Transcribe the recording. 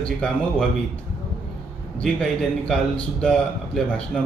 कामं व्हावीत. जे काही त्यांनी कालसुद्धा आपल्या भाषणामध्ये.